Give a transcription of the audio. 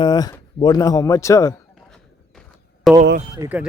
બોર્ડના હોમ જ છે. તો એક.